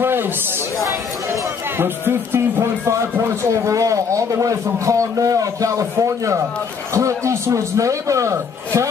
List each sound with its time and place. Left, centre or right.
0.0 s chatter: right
1.8 s a sound: right
6.9 s a man's voice: right